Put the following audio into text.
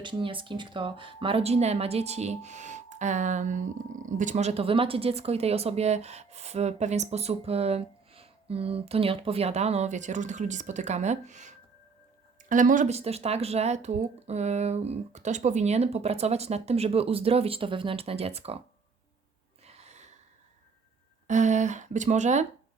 Czynienia z kimś, kto ma rodzinę, ma dzieci. Być może to Wy macie dziecko i tej osobie w pewien sposób to nie odpowiada. No wiecie, różnych ludzi spotykamy. Ale może być też tak, że tu ktoś powinien popracować nad tym, żeby uzdrowić to wewnętrzne dziecko. Być może.